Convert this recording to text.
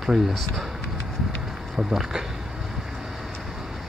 Проезд. Подарок.